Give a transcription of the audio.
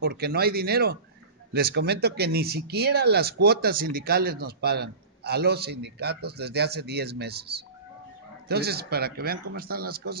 Porque no hay dinero. Les comento que ni siquiera las cuotas sindicales nos pagan a los sindicatos desde hace 10 meses. Entonces, para que vean cómo están las cosas.